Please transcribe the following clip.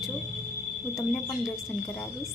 હું તમને પણ દર્શન કરાવીશ.